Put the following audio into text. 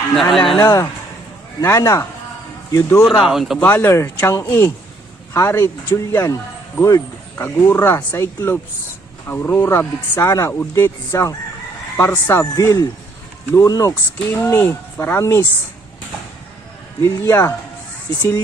Nana, Nana, Eudora, Nanaon ka, boss. Valor, Chang'e, Harit, Julian, Gord, Kagura, Cyclops, Aurora, Vexana, Odette, Zhang, Parsa, Vil, Lunox, Kimi, Faramis, Lilia, Cecilia.